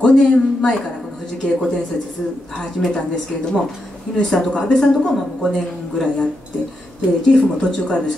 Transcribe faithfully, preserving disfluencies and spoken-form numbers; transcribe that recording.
ごねんまえからこの藤圭子伝説始めたんですけれども、犬さんとか安倍さんとかもごねんぐらいやって、でジェフも途中からです。